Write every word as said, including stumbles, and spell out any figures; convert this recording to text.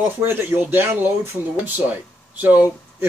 Software that you'll download from the website. So if